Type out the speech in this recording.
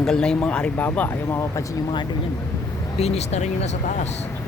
Tanggal na yung mga aribaba. Ayaw mapapansin yung mga idol yan. Finish na rin yung nasa taas.